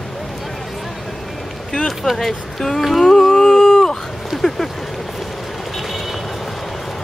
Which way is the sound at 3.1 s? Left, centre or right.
Centre.